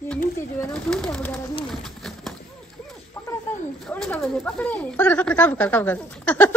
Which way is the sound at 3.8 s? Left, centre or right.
Centre.